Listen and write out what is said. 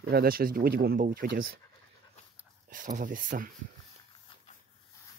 Ráadásul ez gyógygomba, úgyhogy ezt hazaviszem.